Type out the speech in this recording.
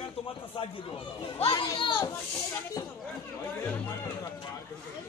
তোমার তো সাজিয়ে দেবো।